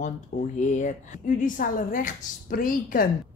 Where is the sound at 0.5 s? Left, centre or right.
Left.